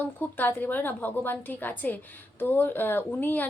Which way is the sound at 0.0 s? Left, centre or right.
Left.